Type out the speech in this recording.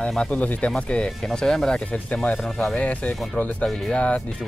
Además, pues los sistemas que no se ven, ¿verdad? Que es el sistema de frenos ABS, control de estabilidad, distribución.